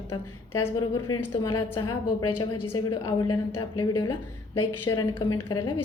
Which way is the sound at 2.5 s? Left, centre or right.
Left.